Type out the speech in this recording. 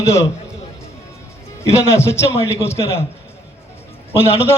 ಒಂದು ಇದನ್ನ ಸ್ವಚ್ಛ ಮಾಡ್ಲಿಕ್ಕೋಸ್ಕರ ಒಂದು ಅನುದಾನ.